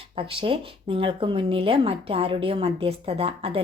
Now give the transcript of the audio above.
പക്ഷേ നിങ്ങൾക്ക് മുന്നിൽ മറ്റാരുടെയോ മധ്യസ്ഥത.